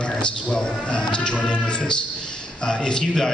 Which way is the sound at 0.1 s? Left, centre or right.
Left.